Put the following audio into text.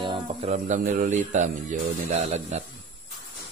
Yung pakiramdam ni Lolita, medyo nilalagnat.